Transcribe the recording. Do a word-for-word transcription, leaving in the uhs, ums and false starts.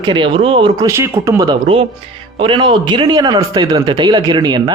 ಅವರು ಅವರು ಕೃಷಿ ಕುಟುಂಬದವರು. ಅವರೇನೋ ಗಿರಣಿಯನ್ನ ನಡೆಸ್ತಾ ಇದ್ರಂತೆ, ತೈಲ ಗಿರಣಿಯನ್ನ.